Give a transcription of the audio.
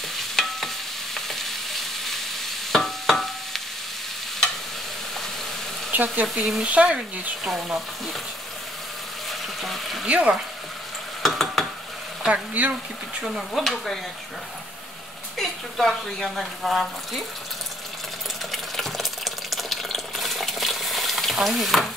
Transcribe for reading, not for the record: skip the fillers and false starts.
Сейчас я перемешаю здесь, что у нас есть. Это вот дело. Так, беру кипяченую воду горячую. И сюда же я наливаю воды. Ай-яй-яй.